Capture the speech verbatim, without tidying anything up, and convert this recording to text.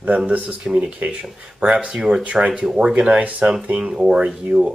then this is communication. Perhaps you are trying to organize something, or you